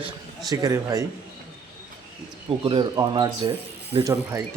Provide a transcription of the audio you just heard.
শিকারী ভাই, পুকুরের অনার যে লিটন ভাই।